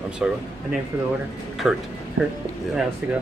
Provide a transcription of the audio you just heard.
I'm sorry, what? A name for the order? Kurt. Kurt. Yeah. That was to go.